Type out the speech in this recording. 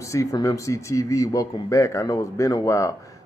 MC from MCTV, welcome back. I know it's been a while.